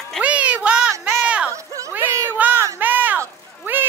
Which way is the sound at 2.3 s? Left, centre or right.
Right.